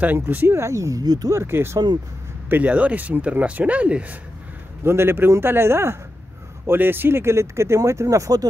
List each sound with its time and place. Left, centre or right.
0.0 s speech: right
0.5 s speech: right
1.4 s speech: right
2.5 s speech: right
4.8 s speech: right